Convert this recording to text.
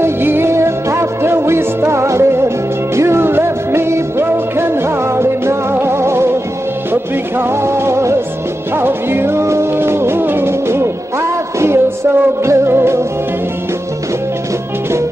A year after we started, you left me broken hearted now. But because of you, I feel so blue.